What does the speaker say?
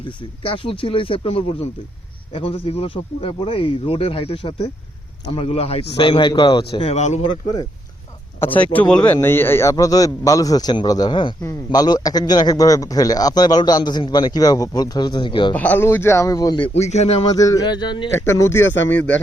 দিছি। কাশফুল ছিল এই সেপ্টেম্বর পর্যন্তই। এখন জাস্ট এগুলো সব পুরো পুরো এই রোডের হাইটের সাথে আমরা এগুলো height same height করা হচ্ছে। হ্যাঁ, বালু ভরাট করে। আচ্ছা, একটু বলবেন, এই আপনারা তো বালু ফেলছেন ব্রাদার, হ্যাঁ, বালু এক একজন এক একভাবে ফেলে, আপনার বালুটা আনতেছেন মানে কিভাবে ফেলতেছেন কিভাবে? বালু যে আমি বলি, ওইখানে আমাদের একটা নদী আছে, আমি দেখা।